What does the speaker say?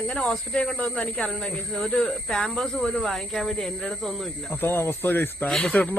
എങ്ങനെ ഹോസ്പിറ്റലിൽ കൊണ്ടുവന്ന് എനിക്ക് അറിയണം. ഒരു പാമ്പേഴ്സ് പോലും വാങ്ങിക്കാൻ വേണ്ടി എന്റെ അടുത്തൊന്നുമില്ല. അതാണ് അവസ്ഥ ഗൈസ്. പാമ്പേഴ്സ് ഇടേണ്ട.